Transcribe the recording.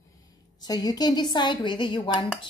So you can decide whether you want